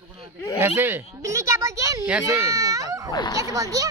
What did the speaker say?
कैसे? बिल्ली क्या बोलती है? कैसे? कैसे बोलती है?